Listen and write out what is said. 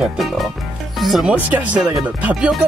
やってんの？それもしかしてだけどタピオカ。